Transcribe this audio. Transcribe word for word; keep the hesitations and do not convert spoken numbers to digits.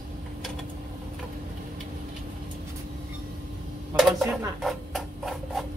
Bà con siết lại.